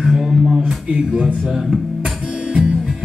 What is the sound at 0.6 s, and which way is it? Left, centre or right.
Music, centre.